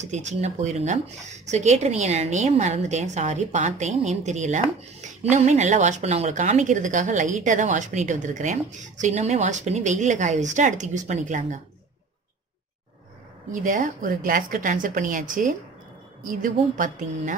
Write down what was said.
தேய்ச்சிங்கன்னா போயிருங்க. ஸோ கேட்டிருந்தீங்க, நான் நேம் மறந்துட்டேன், சாரி, பார்த்தேன் நேம் தெரியல. இன்னுமே நல்லா வாஷ் பண்ண, உங்களுக்கு காமிக்கிறதுக்காக லைட்டாக தான் வாஷ் பண்ணிட்டு வந்திருக்கிறேன். ஸோ இன்னுமே வாஷ் பண்ணி வெயிலில் காய வச்சுட்டு அடுத்து யூஸ் பண்ணிக்கலாங்க. இதை ஒரு கிளாஸ்க்கு ட்ரான்ஸ்ஃபர் பண்ணியாச்சு. இதுவும் பார்த்தீங்கன்னா